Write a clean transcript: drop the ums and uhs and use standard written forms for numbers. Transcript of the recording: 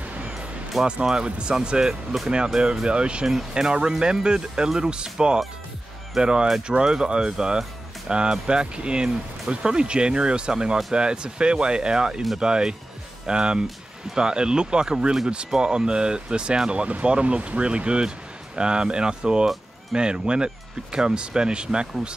Last night with the sunset, looking out there over the ocean, and I remembered a little spot that I drove over back in, it was probably January or something like that. It's a fair way out in the bay, but it looked like a really good spot on the sounder. Like the bottom looked really good, and I thought, man, when it becomes Spanish mackerel